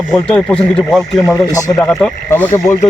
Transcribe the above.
বলতো এই প্রশ্ন কিছু বল, কিরকম ভাবে স্বপ্ন দেখাতো। আমাকে বলতো।